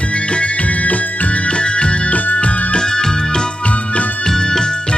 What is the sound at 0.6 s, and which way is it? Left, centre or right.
Music, left.